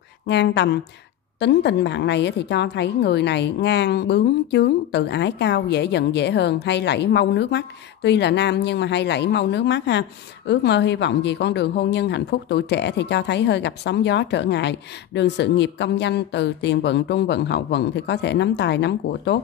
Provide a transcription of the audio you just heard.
Ngang tầm. Tính tình bạn này thì cho thấy người này ngang bướng chướng, tự ái cao, dễ giận dễ hờn, hay lảy mau nước mắt. Tuy là nam nhưng mà hay lảy mau nước mắt ha. Ước mơ hy vọng gì con đường hôn nhân hạnh phúc tuổi trẻ thì cho thấy hơi gặp sóng gió trở ngại. Đường sự nghiệp công danh từ tiền vận, trung vận, hậu vận thì có thể nắm tài nắm của tốt.